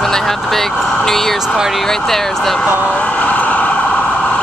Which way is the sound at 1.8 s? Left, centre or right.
Centre.